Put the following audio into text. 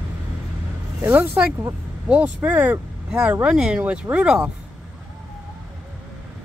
It looks like Wolf Spirit had a run-in with Rudolph.